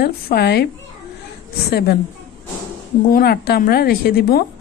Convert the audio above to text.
5 7 গুণ 8টা আমরা রেখে দিব।